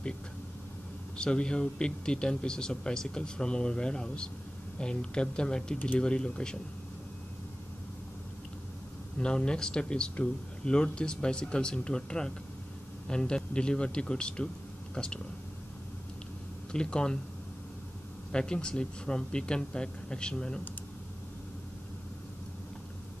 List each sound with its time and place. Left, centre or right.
1.1 s speech: centre
9.2 s speech: centre
16.7 s speech: centre
18.3 s speech: centre